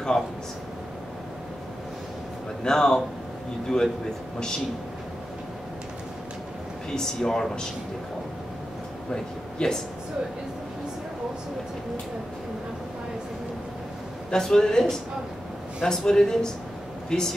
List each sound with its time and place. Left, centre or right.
2.6 s speech: centre
6.9 s speech: centre
9.1 s speech: centre
14.3 s speech: centre